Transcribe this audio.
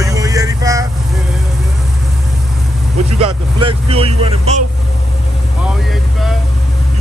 You on E85? Yeah. What you got, the flex fuel? You running both? All E85.